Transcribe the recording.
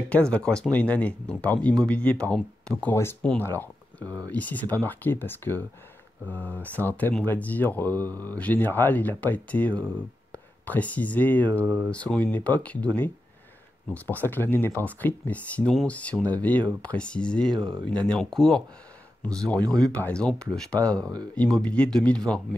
Case va correspondre à une année. Donc par exemple, immobilier par exemple, peut correspondre. Alors ici, c'est pas marqué parce que c'est un thème, on va dire, général. Il n'a pas été précisé selon une époque donnée. Donc c'est pour ça que l'année n'est pas inscrite. Mais sinon, si on avait précisé une année en cours, nous aurions eu par exemple, je sais pas, immobilier 2020. Mais